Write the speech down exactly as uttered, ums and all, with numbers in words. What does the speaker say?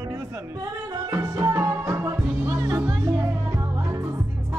Producer ni.